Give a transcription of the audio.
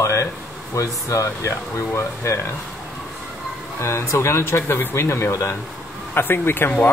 It was, yeah, we were here. And so we're gonna check the windmill then. I think we can walk.